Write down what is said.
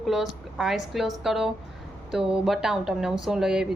Close, eyes close કરો તો બતાવું તમને હું શું લઈ આવી.